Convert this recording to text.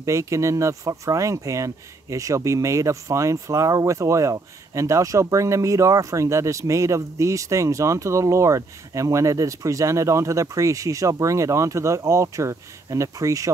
Baken in the frying pan. It shall be made of fine flour with oil. And thou shalt bring the meat offering that is made of these things unto the Lord. And when it is presented unto the priest, he shall bring it unto the altar, and the priest shall